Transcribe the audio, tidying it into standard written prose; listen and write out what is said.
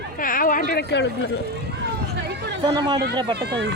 ಆ ಆಂಟಿನ ಕೇಳುದು ನಾನು. ಸ್ನಾನ ಮಾಡಿದ್ರೆ ಬಟ್ಟೆ.